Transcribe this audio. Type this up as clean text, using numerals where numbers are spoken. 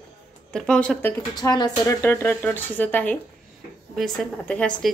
तर पाहू शकता किती छान असं रट रट रट रट शिजत आहे बेसन. आता ह्या स्टेज.